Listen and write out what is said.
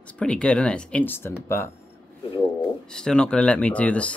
It's pretty good, isn't it? It's instant, but still not going to let me do the